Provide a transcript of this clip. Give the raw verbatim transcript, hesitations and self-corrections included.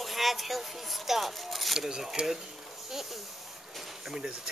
Have healthy stuff. But is it good? Mm-mm. I mean, does it